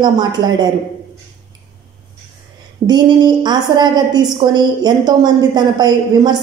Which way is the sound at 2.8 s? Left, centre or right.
Centre.